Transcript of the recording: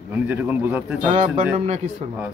উনি যেটুকুন বোঝাতে চাচ্ছেন আব্বার নাম নাকি।